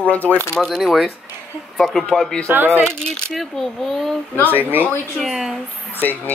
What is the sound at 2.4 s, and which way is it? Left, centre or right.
Speech, right.